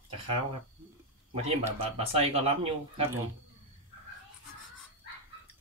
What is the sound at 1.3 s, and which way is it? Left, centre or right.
Speech, centre.